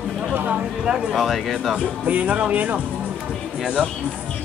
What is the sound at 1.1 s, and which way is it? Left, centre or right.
Speech, centre.